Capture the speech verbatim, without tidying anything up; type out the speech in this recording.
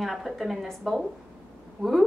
I'm gonna put them in this bowl. Woo!